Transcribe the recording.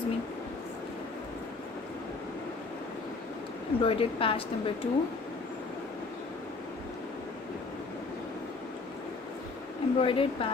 Me. Embroidered patch number 2. Embroidered patch.